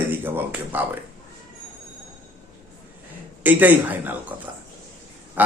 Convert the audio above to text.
ইধিকা পালকে পাবে। এইটাই ফাইনাল কথা।